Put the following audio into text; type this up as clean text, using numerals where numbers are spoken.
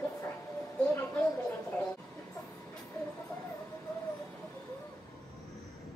Mrs. Fuller, do you have any reason to believe?